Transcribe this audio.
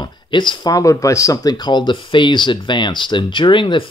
It's followed by something called the phase advanced. And during the